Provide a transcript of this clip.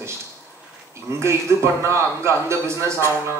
இங்க இது பண்ணா அங்க அந்த பிஸ்னஸ் ஆகும்னா.